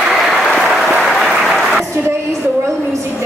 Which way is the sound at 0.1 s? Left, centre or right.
Centre.